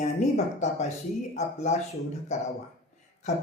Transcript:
ज्ञानी भक्तापाशी आपला शोध करावा.